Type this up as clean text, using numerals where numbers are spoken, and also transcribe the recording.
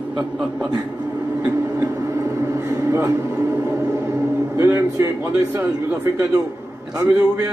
Tenez, monsieur, prenez ça, je vous en fais cadeau. Amusez-vous bien.